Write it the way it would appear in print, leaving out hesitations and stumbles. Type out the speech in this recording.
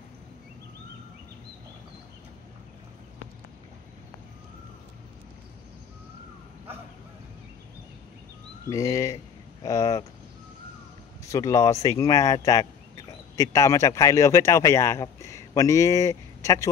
มี สุดหล่อสิงห์มาจาก ติดตามมาจากพายเรือเพื่อเจ้าพระยาครับ วันนี้ชักชวน